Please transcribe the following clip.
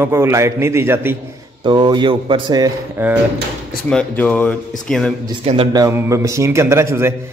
को लाइट नहीं दी जाती, तो ये ऊपर से इसमें जो इसके अंदर, जिसके अंदर मशीन के अंदर है चूज़े।